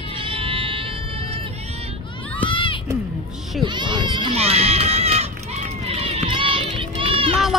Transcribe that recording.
Shoot, Lars, come on. Come on,